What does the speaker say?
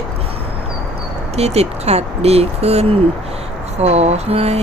ที่ติดขัดดีขึ้น ขอให้